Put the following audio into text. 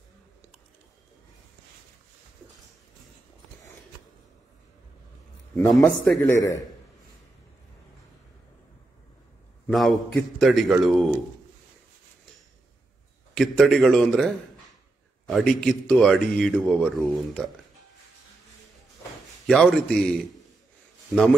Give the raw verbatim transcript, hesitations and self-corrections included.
ನಮಸ್ತೆ ಗೆಳೆಯರೆ, ನಾವು ಕಿತ್ತಡಿಗಳು. ಕಿತ್ತಡಿಗಳು ಅಂದರೆ ಅಡಿಕಿತ್ತು ಅಡಿ ಇಡುವವರು ಅಂತ. ಯಾವ ರೀತಿ ನಮಗೆ.